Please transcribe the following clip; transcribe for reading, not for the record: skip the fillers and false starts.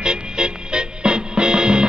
(no speech)